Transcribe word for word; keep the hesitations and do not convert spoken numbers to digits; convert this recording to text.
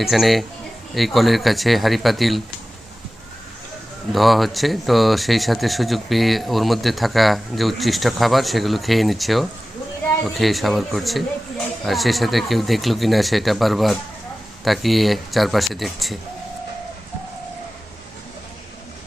এখানে এই কলের কাছে হাঁড়ি পাতিল ধোয়া হচ্ছে, তো সেই সাথে সুযোগ পেয়ে ওর মধ্যে থাকা যে উচ্ছিষ্ট খাবার সেগুলো খেয়ে নিচ্ছে ও, ও খেয়ে সাবার করছে। আর সেই সাথে কেউ দেখলো কিনা সেটা বারবার তাকিয়ে চারপাশে দেখছে।